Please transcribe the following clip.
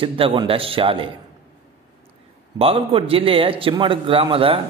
ಸಿದ್ಧಗೊಂಡ ಶಾಲೆ. ಬಾಗಲಕೋಟೆ ಜಿಲ್ಲೆಯ ಚಿಮ್ಮಡ ಗ್ರಾಮದ.